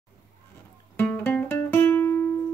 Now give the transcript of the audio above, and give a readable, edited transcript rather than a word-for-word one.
(no speech)